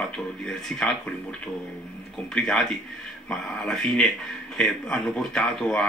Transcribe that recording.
Fatto diversi calcoli molto complicati, ma alla fine hanno portato a